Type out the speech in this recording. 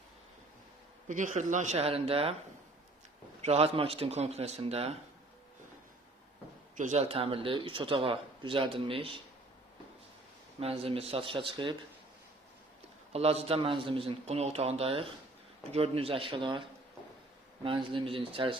Bugün Xırdalan şəhərində Rahat Marketin kompleksində gözəl təmirli 3 otağa düzəldilmiş mənzilimiz satışa çıxıb. Hal-hazırda mənzilimizin qonaq otağındayıq. Bu gördüyünüz əşyalar mənzilimizin içərisində.